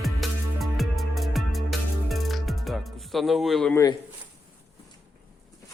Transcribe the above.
Так, установили ми.